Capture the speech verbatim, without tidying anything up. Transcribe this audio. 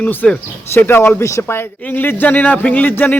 ইউনূসের, সেটা অল বিশ্বে পায়। ইংলিশ জানি না, ফিংলিশ জানি।